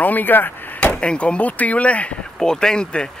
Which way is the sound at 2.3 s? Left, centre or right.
Centre.